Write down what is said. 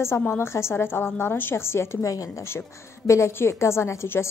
Zamanı xəsarət alanların şəxsiyyəti müəyyənləşib. Belə ki, qəza nəticəsində.